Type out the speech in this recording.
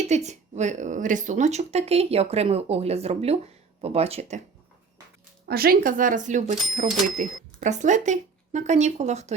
Рисуночок такий, я окремий огляд зроблю, побачите. А Женька зараз любить робити браслети на канікулах, то